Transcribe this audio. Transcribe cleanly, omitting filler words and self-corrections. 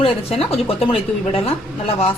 இருந்துச்சுன்னா கொஞ்சம் கொத்தமல்லி தூவி விடலாம், நல்லா வாசம்.